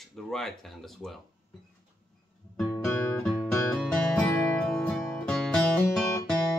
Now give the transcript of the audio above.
The right hand as well.